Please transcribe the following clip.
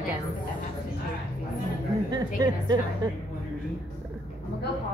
Taking his time. I'm gonna go.